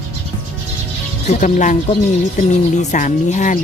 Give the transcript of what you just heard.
ชูกำลังก็มีวิตามิน B3 B5